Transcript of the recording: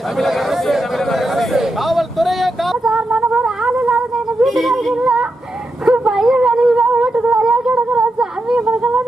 காவல்துறையே. Sir, நான் ஒரு ஆள் இல்லாத எங்க வீட்டுக்காரங்க இல்ல, பையன் வெளியே வீட்டுக்குள்ளாரையா கிடக்குறான் சாமி. எங்களுக்கெல்லாம்.